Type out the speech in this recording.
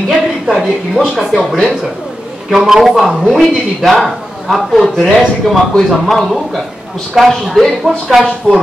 Ninguém acreditaria que moscatel branca, que é uma uva ruim de lidar, apodrece, que é uma coisa maluca, os cachos dele, quantos cachos foram?